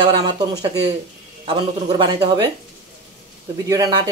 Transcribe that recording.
আবার আমার তরমুজটাকে আবার নতুন করে বানাইতে হবে। তো ভিডিওটা না।